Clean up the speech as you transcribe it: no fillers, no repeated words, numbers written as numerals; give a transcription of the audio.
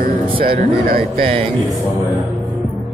Saturday Night Bang.